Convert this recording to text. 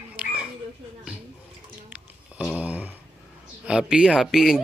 Oh. Happy, happy.